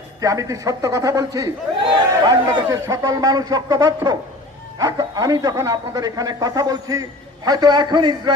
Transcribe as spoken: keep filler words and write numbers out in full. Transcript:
কি আমি কি সত্য কথা বলছি? বাংলাদেশের সকল মানুষ ঐক্যবদ্ধ। আমি যখন আপনাদের এখানে কথা বলছি, হয়তো এখন ইসরায়েল।